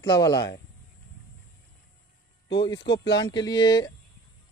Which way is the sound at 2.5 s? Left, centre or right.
Centre.